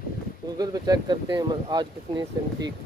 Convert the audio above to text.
Google पे check करते हैं आज कितनी सेंटी।